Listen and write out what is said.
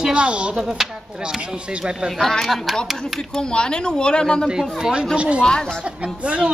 Sei lá outra para ficar com 3 que são 6 vai para 10. Ai, em copas não fico com ar, nem no ouro, ela manda-me pôr fora, então o ar. Eu não.